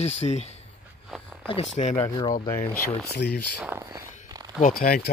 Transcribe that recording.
You see, I can stand out here all day in short sleeves. Well, tank top.